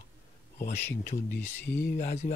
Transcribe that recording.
واشنگتن DC بعضی.